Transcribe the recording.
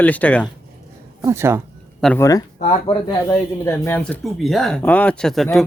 40 টাকা। আচ্ছা, তারপরে? তারপরে দেখা যায় এই যে মেন্সের টুপি, হ্যাঁ। আচ্ছা আচ্ছা।